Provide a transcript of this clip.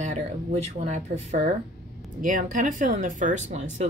Matter of which one I prefer. Yeah, I'm kind of feeling the first one. So